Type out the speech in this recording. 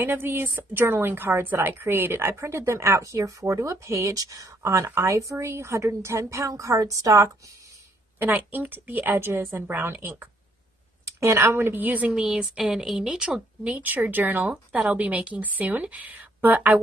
Of these journaling cards that I created, I printed them out here 4 to a page on ivory 110-pound cardstock, and I inked the edges in brown ink. And I'm going to be using these in a nature journal that I'll be making soon. But I